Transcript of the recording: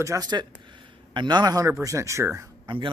Adjust it? I'm not 100% sure. I'm going